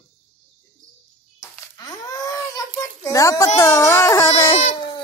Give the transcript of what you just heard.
Dapat tuh.